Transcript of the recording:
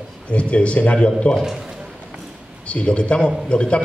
En este escenario actual. Sí, lo que está